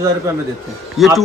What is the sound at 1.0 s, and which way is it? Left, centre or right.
Speech, centre.